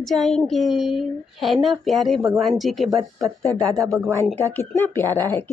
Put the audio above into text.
जाएंगे। है ना प्यारे भगवान जी के पत्थर दादा भगवान का कितना प्यारा है।